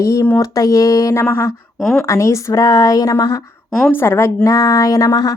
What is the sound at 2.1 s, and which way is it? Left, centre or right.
Speech, left.